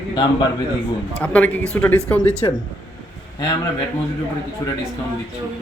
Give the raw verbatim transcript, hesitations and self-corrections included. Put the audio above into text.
দাম বাড়বে দ্বিগুণ। আপনারা কি কিছুটা ডিসকাউন্ট দিচ্ছেন? হ্যাঁ, আমরা ভ্যাট মজুরির উপরে কিছুটা ডিসকাউন্ট দিচ্ছি।